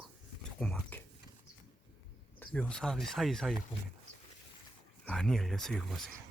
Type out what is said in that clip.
조그맣게. 요 사이사이 보면 많이 열렸어요. 이거 보세요.